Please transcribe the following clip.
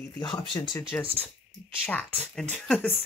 The option to just chat and